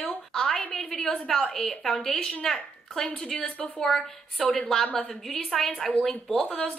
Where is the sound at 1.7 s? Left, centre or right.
Centre.